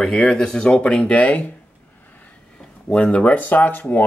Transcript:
Here, this is opening day when the Red Sox won.